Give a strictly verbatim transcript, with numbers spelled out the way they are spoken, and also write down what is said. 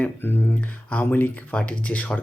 আওয়ামী লীগ পার্টির যে সরকার।